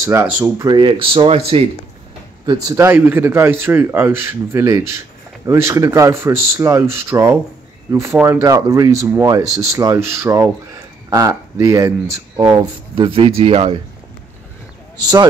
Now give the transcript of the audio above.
So that's all pretty exciting. But today we're going to go through Ocean Village. And we're just going to go for a slow stroll. You'll find out the reason why it's a slow stroll at the end of the video. So